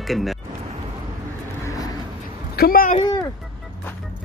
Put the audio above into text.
Fucking Come out here!